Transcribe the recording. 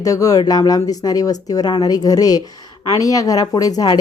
दगड, लांब लांब दिसणारी वस्तीवर राहणारी घरे आणि या घरापुढे झाडे.